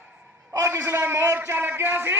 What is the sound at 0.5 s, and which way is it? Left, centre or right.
Speech, right.